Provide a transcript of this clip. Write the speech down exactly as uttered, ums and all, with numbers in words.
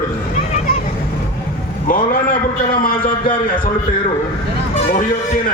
మౌలానా అబుల్ కలాం ఆజాద్ గారి అసలు పేరు మొహియుద్దీన్.